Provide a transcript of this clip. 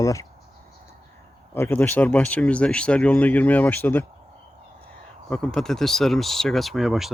Arkadaşlar, bahçemizde işler yoluna girmeye başladı. Bakın, patateslerimiz çiçek açmaya başladı.